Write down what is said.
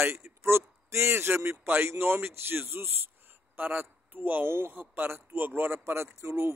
Proteja-me, Pai, em nome de Jesus, para a tua honra, para a tua glória, para teu louvor.